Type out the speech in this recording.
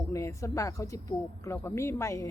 นี่ส่วนมากเขาสิปลูกแล้วก็มีไม้